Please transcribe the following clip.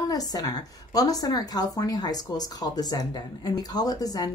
Wellness Center. Wellness Center at California High School is called the Zen Den, and we call it the Zen